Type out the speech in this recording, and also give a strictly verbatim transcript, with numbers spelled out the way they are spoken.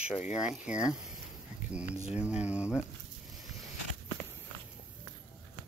Show you right here. I can zoom in a little bit.